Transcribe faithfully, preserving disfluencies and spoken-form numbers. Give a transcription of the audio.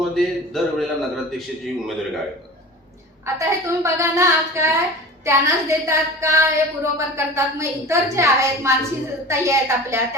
मध्ये दरवेळेला नगराध्यक्षाची उमेदवारी काय घेतात? आता हे तुम्ही बघा ना, काय त्यांनाच देतात का हे पूर्वपर करतात? मग इतर जे आहेत, मानसी ताई आहेत आपल्या.